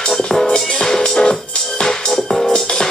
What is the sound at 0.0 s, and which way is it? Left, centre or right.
Music, centre.